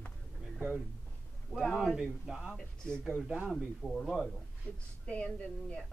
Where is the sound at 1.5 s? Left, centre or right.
Centre.